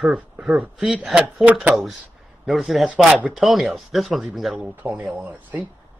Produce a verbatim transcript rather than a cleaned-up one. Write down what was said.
Her, her feet had four toes. Notice it has five with toenails. This one's even got a little toenail on it, see?